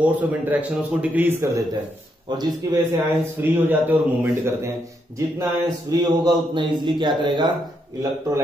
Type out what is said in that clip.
Force of interaction उसको decrease कर देता है, और जिसकी वजह से आयंस फ्री हो जाते हैं और मूवमेंट करते हैं। जितना आयंस फ्री होगा उतना इजीली क्या करेगा, इलेक्ट्रोलाइट।